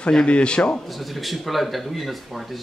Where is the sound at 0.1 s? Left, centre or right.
Left.